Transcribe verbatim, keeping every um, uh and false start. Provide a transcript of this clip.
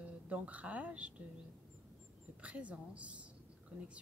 D'ancrage, de, de présence, de connexion.